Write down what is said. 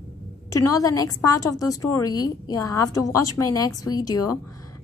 To know the next part of the story, you have to watch my next video.